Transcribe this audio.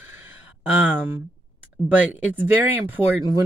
But it's very important when